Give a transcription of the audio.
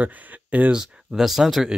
Is the sensor